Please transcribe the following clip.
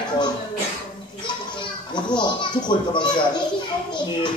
คน แล้วก็ทุกคนกำลังจะมี